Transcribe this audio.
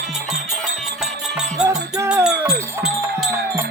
Vijay.